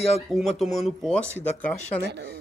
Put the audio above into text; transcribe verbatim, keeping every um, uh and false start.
E uma tomando posse da caixa, né?